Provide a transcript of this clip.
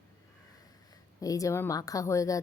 এই যে আমার মাখা হয়ে গেছে।